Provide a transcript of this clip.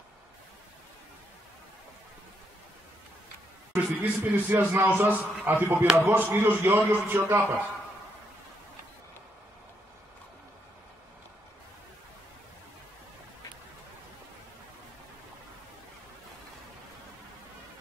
Πυροσβεστικής Υπηρεσίας Νάουσας, Ανθυποπυραρχός κ. Γεώργιος Μητσιοκάπας.